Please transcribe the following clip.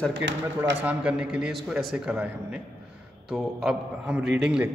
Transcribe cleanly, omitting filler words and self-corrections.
Circuit में थोड़ा आसान करने के लिए इसको ऐसे करा है हमने। तो अब हम रीडिंग।